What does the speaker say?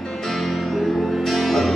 (no speech)